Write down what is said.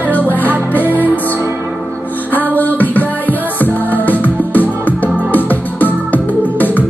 What happens, I will be by your side.